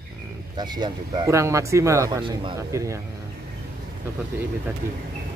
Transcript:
Kasihan juga. Kurang maksimal kan maksimal, akhirnya. Seperti ini tadi.